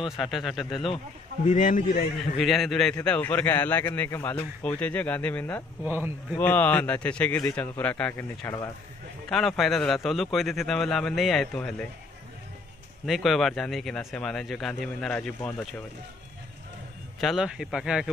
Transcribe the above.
ସାଟେ ସାଟେ ଦେଲୁ। ବିରିୟାନୀ ଦୁରା। ବିରିୟାନୀ ଦୁରା ଥିଲା, ଉପରକେ ଆଇଲା କେ ନେଇକେ ମାଲୁମ ପଉଛେ ଯେ ଗାନ୍ଧୀ ମିନାର ବନ୍ଦ। ବନ୍ଦ ଅଛେ, ଛେକି ଦେଇଛନ୍ ପୁରା, କାହାକେ ନି ଛାଡ଼ବାର୍। କାଣା ଫାଇଦା ଦେଲା? ତଲୁ କହିଦେଇଥିତା ବେଲେ ଆମେ ନେଇ ଆଇତୁ ହେଲେ। ନେଇ କହେବାର୍ ଜାନିକିନା ସେମାନେ ଯେ ଗାନ୍ଧୀ ମିନାର ଆଜି ବନ୍ଦ ଅଛେ ବୋଲି। ଚାଲ, ଇ ପାଖେ ଆଖେ।